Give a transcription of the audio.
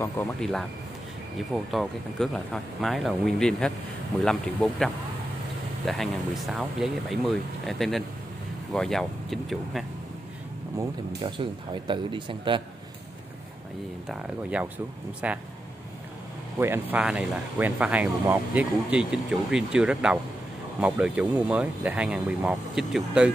Con cô mất đi làm, chỉ photo cái căn cước là thôi. Máy là nguyên zin hết, 15 triệu 400, đời 2016, giấy 70, Tây Ninh, Gò Dầu, chính chủ ha. Muốn thì mình cho số điện thoại tự đi sang tên, tại vì người ta ở Gò Dầu xuống cũng xa. Quay Alpha này là Wave Alpha 2011, giấy Củ Chi, chính chủ, rin chưa rất đầu, một đời chủ mua mới, đời 2011, 9 triệu 4.